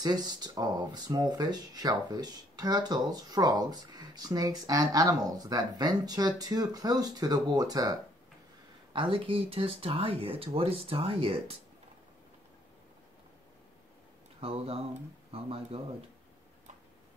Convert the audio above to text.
Consists of small fish, shellfish, turtles, frogs, snakes, and animals that venture too close to the water. Alligator's diet? What is diet? Hold on. Oh my God.